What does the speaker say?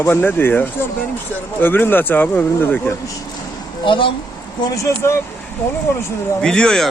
Baban ne diyor ya? İşler benim işlerim. Öbürünü de aç abi, öbürünü de döker. Adam konuşuyorsa onu konuşulur yani. Biliyor yani.